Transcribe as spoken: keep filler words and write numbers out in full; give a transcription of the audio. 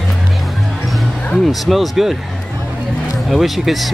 Mmm, smells good. I wish you could smell.